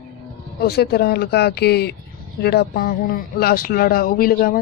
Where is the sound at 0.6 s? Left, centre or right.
Left.